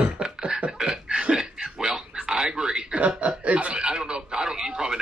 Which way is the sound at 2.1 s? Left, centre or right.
Centre.